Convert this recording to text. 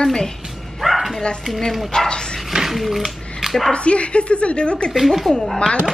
Me lastimé, muchachos. Y de por sí este es el dedo que tengo como malo.